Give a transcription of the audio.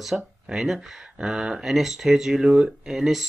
होइन।